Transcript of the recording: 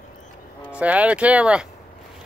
Say hi to the camera.